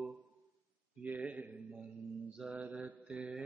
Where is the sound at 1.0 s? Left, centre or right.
Right.